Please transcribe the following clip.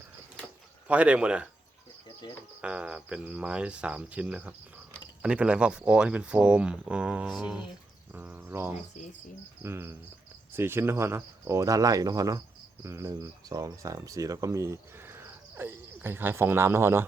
พ่อให้เองหมดเนี่ย เป็นไม้สามชิ้นนะครับ อันนี้เป็นอะไรพ่อโอ้อันนี้เป็นโฟมอ๋อ สี่ รอง สี่ชิ้น สี่ชิ้นนะพ่อเนาะโอ้ด้านล่างอีกนะพ่อเนาะหนึ่งสองสามสี่แล้วก็มีไอ้คล้ายๆฟองน้ำนะพ่อเนาะ